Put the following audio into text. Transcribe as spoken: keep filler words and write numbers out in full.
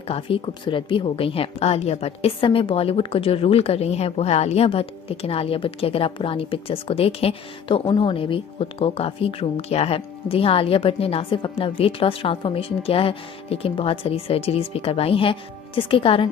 काफ़ी खूबसूरत भी हो गई हैं। आलिया भट्ट इस समय बॉलीवुड को जो रूल कर रही हैं वो है आलिया भट्ट। लेकिन आलिया भट्ट की अगर आप पुरानी पिक्चर्स को देखें तो उन्होंने भी खुद को काफ़ी ग्रूम किया है। जी हाँ, आलिया भट्ट ने ना सिर्फ अपना weight loss transformation किया है, लेकिन बहुत सारी सर्जरीज भी करवाई हैं, जिसके कारण।